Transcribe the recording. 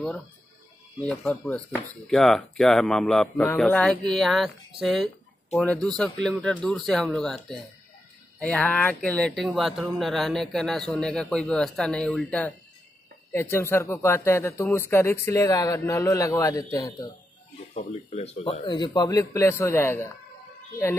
Muzaffarpur school से। क्या क्या है मामला आपका? मामला है कि यहाँ से 175 किलोमीटर दूर से हम लोग आते हैं। यहाँ आके लेटरिन बाथरूम न रहने का न सोने का कोई व्यवस्था नहीं। उल्टा HM sir को कहते हैं तो तुम उसका रिस्क लेगा, अगर नलो लगवा देते हैं तो जो पब्लिक प्लेस हो जाएगा, जो पब्लिक प्लेस हो जाएगा।